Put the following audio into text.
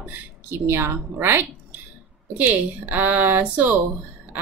kimia. Alright. Okay, so.